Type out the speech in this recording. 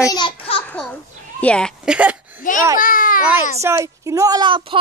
A couple. Yeah. Right, so you're not allowed.